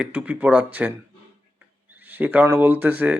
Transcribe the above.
টুপি পরাচ্ছেন। সে কারণে বলতেছে।